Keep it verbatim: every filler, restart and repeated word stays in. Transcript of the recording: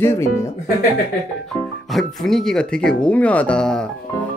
그대로 있네요. 아, 분위기가 되게 오묘하다.